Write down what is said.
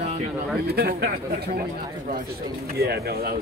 No, you told me not to rush. So. Yeah, no, that was.